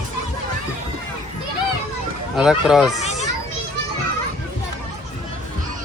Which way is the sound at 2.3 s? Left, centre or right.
Centre.